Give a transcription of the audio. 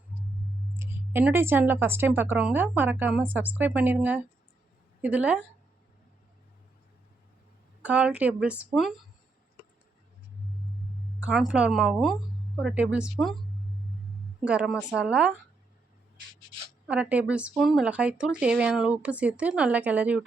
என்னுடைய சேனலை first time பார்க்குறவங்க மறக்காமல் சப்ஸ்கிரைப் பண்ணிடுங்க. இதில் 1/4 table spoon cornflour மாவும், 1 table spoon garam masala, அரை டேபிள் ஸ்பூன் மிளகாய்த்தூள், தேவையான அளவு உப்பு சேர்த்து நல்லா கிளறி விட்டு.